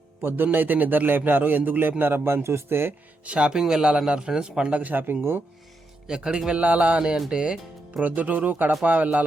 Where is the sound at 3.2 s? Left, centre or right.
Centre.